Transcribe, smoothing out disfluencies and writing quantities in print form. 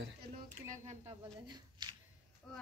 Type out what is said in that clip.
ये लोग किना घंटा बजे।